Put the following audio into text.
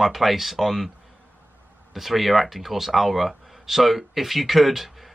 My place on the 3-year acting course at Alra. So if you could